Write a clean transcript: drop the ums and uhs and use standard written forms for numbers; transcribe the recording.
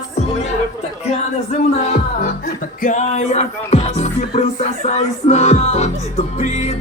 Така неземна, така, як в казці принцеса із сна. Тобі.